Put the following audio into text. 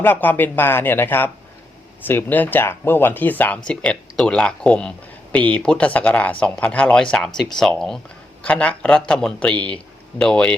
ำหรับความเป็นมาเนี่ยนะครับ สืบเนื่องจากเมื่อวันที่ 31 ตุลาคม ปีพุทธศักราช 2532 คณะรัฐมนตรีโดย